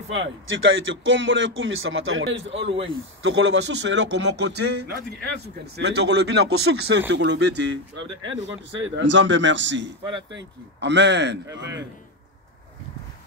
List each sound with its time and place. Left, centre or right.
0.1 s speech: right